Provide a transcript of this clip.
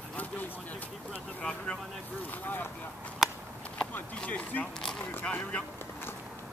Here we go. Take a deep breath up there. Find that groove. Come on, DJC. Here we go.